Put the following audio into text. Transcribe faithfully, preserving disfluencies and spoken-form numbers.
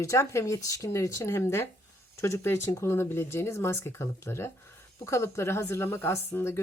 Hem yetişkinler için hem de çocuklar için kullanabileceğiniz maske kalıpları. Bu kalıpları hazırlamak aslında